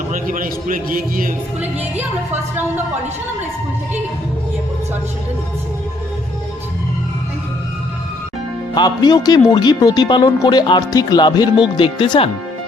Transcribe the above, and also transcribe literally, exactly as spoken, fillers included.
আপনারা কি মানে স্কুলে গিয়ে গিয়ে? স্কুলে গিয়ে গিয়ে আমরা first round of audition আমরা স্কুল থেকেই ইয়ে করছি, অডিশনটা দিচ্ছি। Thank you. আপনিও কি মুরগি প্রতিপালন করে আর্থিক লাভের মুখ দেখতে চান?